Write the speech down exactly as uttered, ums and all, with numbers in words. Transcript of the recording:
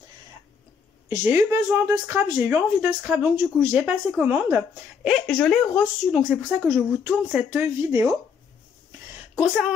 J'ai eu besoin de scrap, j'ai eu envie de scrap, donc du coup j'ai passé commande et je l'ai reçu. Donc c'est pour ça que je vous tourne cette vidéo. Concernant